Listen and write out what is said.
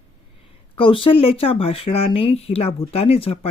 कौसल्येच्या भाषणाने हिला भूताने.